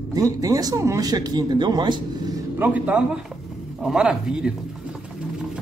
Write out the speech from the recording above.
Tem essa mancha aqui, entendeu? Mas pra o que tava, uma maravilha.